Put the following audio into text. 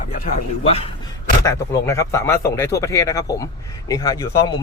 ระยะทางหรือว่าแล้วแต่ตกลงนะครับ สามารถส่งได้ทั่วประเทศนะครับผมนี่ฮะอยู่ซอกมุม